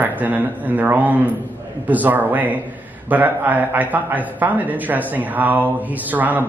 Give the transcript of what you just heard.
In their own bizarre way. But I found it interesting how he's surrounded.